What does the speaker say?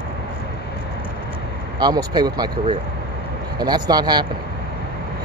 I almost pay with my career. And that's not happening.